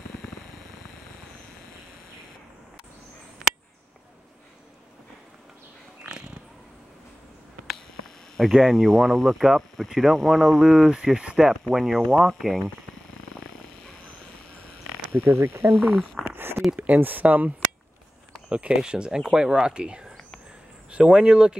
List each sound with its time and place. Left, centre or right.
8.4 s speech: centre
15.2 s speech: right
15.8 s speech: right
16.3 s a sound: right
16.7 s speech: right
18.7 s speech: centre